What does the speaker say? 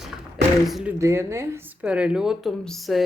З людини, з перельотом, з